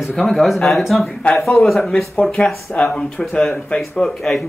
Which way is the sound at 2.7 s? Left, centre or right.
Left.